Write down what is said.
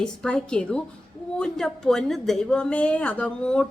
Face pack ചെയ്തു. ഊന്റെ പൊന്ന് ദൈവമേ, അതങ്ങോട്ട്.